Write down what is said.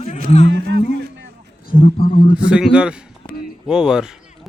சிறப்பான ஒரு single over.